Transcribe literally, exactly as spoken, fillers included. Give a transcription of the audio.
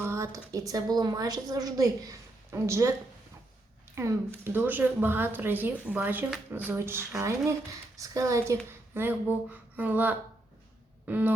Багато, і це було майже завжди. Джек дуже багато разів бачив звичайних скелетів. У них була.